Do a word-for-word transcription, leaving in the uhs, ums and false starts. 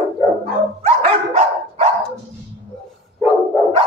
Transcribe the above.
(no speech)